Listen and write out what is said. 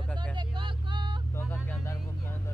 Toca que andar buscando.